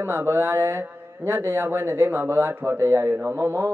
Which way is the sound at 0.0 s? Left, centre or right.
Right.